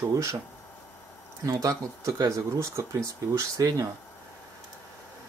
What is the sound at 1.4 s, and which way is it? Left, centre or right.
Speech, right.